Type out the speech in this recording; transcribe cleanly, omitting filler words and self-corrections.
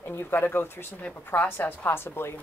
And you've got to go through some type of process, possibly.